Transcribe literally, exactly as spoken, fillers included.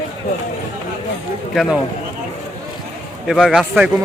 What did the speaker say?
কেন এবার রাস্তায় কোনো?